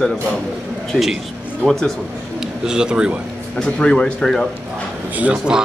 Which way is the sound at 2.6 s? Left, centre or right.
Centre.